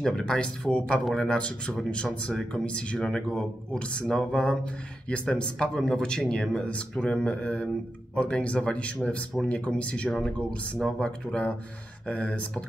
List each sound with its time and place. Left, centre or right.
0.0 s speech: centre
2.5 s speech: centre